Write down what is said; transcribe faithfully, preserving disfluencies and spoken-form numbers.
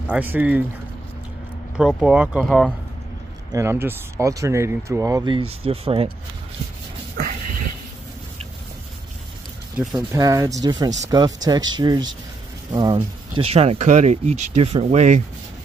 I see propyl alcohol, and I'm just alternating through all these different different pads, different scuff textures, um, just trying to cut it each different way.